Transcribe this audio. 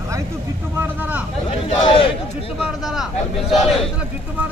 రైతు గిట్టుబాటు ధర, రైతు గిట్టుబాటు ధర, రైతుల గిట్టుబాటు.